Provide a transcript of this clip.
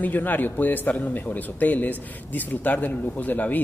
Millonario puede estar en los mejores hoteles, disfrutar de los lujos de la vida.